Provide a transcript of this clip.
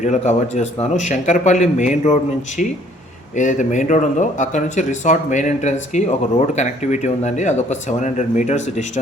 వీడియోలో కవర్ చేస్తున్నాను. Shankarpally main road నుంచి ఏదైతే మెయిన్ రోడ్ ఉందో అక్కడ నుంచి రిసార్ట్ మెయిన్ ఎంట్రన్స్కి ఒక రోడ్ కనెక్టివిటీ ఉందండి. అదొక 700 మీటర్స్ డిస్టెన్స్.